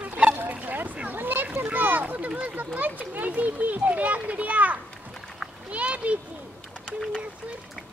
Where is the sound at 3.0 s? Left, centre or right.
Right.